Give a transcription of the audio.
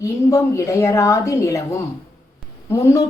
இன்பம் இடையறாது நிலவும்.